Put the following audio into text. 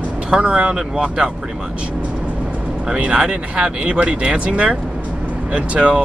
Turned around and walked out pretty much. I mean, I didn't have anybody dancing there until